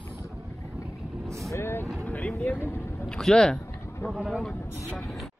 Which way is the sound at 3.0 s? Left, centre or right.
Centre.